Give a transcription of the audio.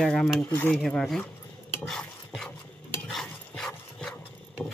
ଜାଗା ମାନକୁ ଯାଇ ହେବା କେଁ।